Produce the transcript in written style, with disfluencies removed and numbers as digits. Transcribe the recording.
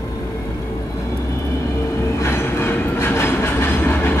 (no speech)